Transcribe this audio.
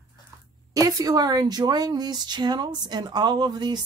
If you are enjoying these channels and all of these